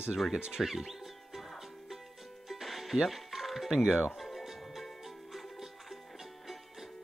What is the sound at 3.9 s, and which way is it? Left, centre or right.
Speech, centre.